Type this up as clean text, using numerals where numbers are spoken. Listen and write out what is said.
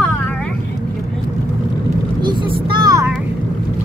He's a star.